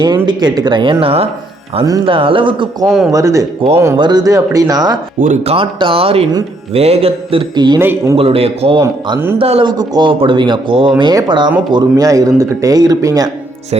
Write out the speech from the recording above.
வேண்டி கேட்டுக்கிறேன். ஏன்னா அந்த அளவுக்கு கோபம் வருது. கோபம் வருது அப்படின்னா ஒரு காட்டாரின் வேகத்திற்கு இணை உங்களுடைய கோபம். அந்த அளவுக்கு கோவப்படுவீங்க. கோபமே படாமல் பொறுமையாக இருந்துக்கிட்டே இருப்பீங்க. சரி.